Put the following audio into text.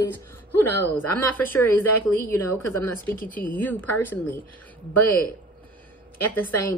Who knows? I'm not for sure exactly, you know, because I'm not speaking to you personally. But at the same